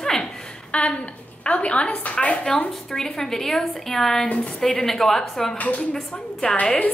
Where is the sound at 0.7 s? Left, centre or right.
Left.